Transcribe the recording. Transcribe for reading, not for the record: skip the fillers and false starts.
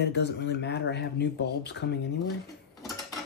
It doesn't really matter. I have new bulbs coming anyway.